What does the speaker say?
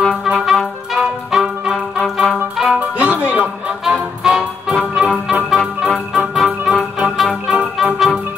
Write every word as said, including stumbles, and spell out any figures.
リズムに乗って。